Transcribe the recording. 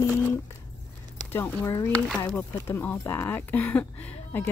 Pink. Don't worry, I will put them all back. I